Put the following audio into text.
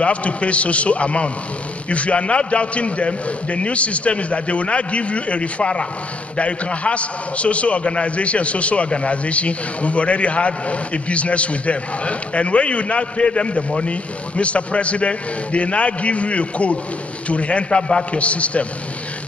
Have to pay so-so amount. If you are now doubting them, the new system is that they will now give you a referral that you can ask social organization, social organization, we've already had a business with them. And when you now pay them the money, Mr. President, they now give you a code to re-enter back your system.